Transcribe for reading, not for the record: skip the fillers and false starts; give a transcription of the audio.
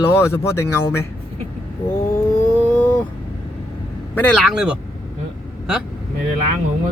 ล้อเฉพาะแต่เงาไหม โอ้ ไม่ได้ล้างเลยบ่ ฮะ ไม่ได้ล้างผมก็